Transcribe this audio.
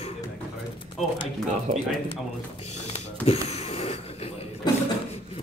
Event card. Oh, I want to.